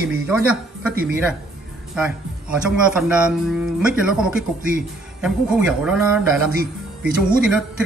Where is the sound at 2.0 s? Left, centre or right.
Centre.